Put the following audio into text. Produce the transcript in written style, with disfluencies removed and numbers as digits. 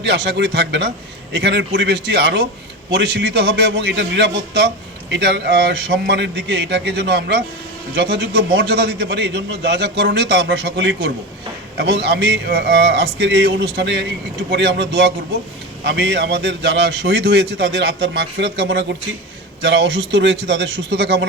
আশা করি থাকবে না। এখানের পরিবেশটি আরও পরিশীলিত হবে এবং এটা নিরাপত্তা, এটার সম্মানের দিকে এটাকে যেন আমরা যথাযোগ্য মর্যাদা দিতে পারি, এই জন্য যা যা করণীয় তা আমরা সকলেই করব। এবং আমি আজকের এই অনুষ্ঠানে একটু পরে আমরা দোয়া করব। আমি আমাদের যারা শহীদ হয়েছে তাদের আত্মার মাগফিরাত কামনা করছি, যারা অসুস্থ রয়েছে তাদের সুস্থতা কামনা।